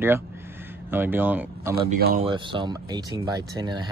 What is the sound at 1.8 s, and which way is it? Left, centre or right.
Speech, right.